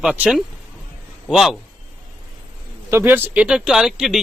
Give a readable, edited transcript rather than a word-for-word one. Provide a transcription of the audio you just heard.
পাচ্ছেন। ওয়াও। তো ভিউয়ার্স, এটা একটু আরেকটি।